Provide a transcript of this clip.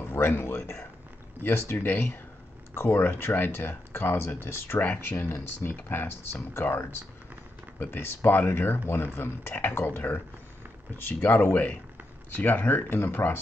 Wrenwood. Yesterday, Cora tried to cause a distraction and sneak past some guards, but they spotted her. One of them tackled her, but she got away. She got hurt in the process.